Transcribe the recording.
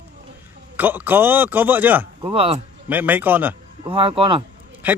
Có vợ chưa? Có vợ rồi. Mấy con rồi? Có hai con rồi. Hai.